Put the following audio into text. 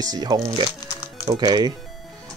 時空嘅。OK。